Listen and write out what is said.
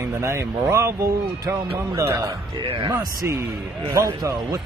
The name Bravo Taumada, Masi Balta with